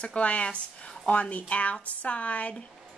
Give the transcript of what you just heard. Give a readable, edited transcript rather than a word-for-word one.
Plexiglass on the outside.